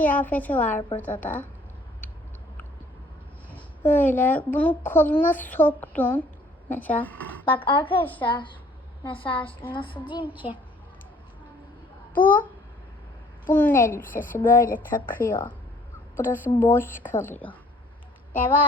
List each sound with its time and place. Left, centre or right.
0.0 s a child's voice: centre
3.5 s a child's voice: centre
7.4 s speech: left
10.3 s a child's voice: centre
12.1 s a child's voice: left
13.5 s a child's voice: centre
13.8 s a child's voice: left
14.8 s a child's voice: centre